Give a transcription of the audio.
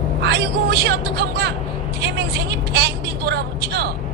아이고, 히어떡한광 태맹생이 뱅뱅 돌아붙여.